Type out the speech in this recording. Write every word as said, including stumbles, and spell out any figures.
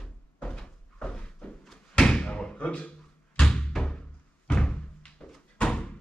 Jawohl, gut.